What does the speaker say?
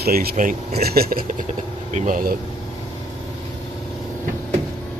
Stage paint. Be my luck.